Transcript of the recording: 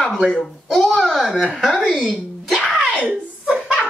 Later on, honey, yes!